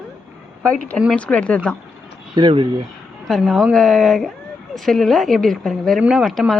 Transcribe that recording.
5 to 10 மினிட்ஸ்க்குள்ளே எடுத்தது தான். இது எப்படி இருக்கு? பாருங்கள், அவங்க செல்லில் எப்படி இருக்கு பாருங்கள். வெறும்னா வட்டமாக.